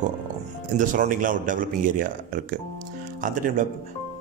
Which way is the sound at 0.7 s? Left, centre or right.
Centre.